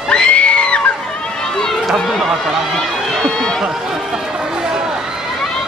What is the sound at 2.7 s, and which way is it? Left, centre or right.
Run, left.